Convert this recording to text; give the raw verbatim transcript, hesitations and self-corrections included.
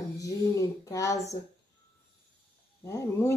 Em casa, né? Muito.